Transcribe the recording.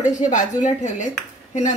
थोडेसे बाजूला ठेवलेत. हे.